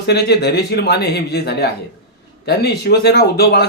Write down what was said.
शिवसेनेचे धैर्यशील माने हे विजयी झाले आहेत. त्यांनी शिवसेना उद्धव बाळासाहेब.